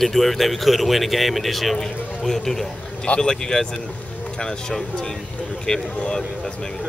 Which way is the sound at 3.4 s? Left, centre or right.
Centre.